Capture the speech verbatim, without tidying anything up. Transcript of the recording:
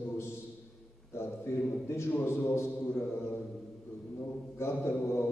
Būs tāda firma Dižozols, kura, nu, gatavo.